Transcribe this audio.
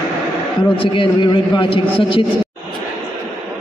And once again, we are inviting Sachit.